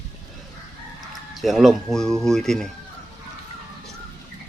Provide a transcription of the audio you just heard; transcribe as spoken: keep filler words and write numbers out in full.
เสียงลมหุยหุยที่นี่